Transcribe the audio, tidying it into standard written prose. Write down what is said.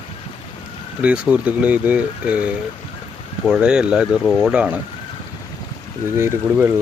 പ്രിയ സുഹൃത്തുക്കളെ, ഇത് പുഴയല്ല, ഇത് റോഡാണ്. ഇതിൽ കൂടി വെള്ളം.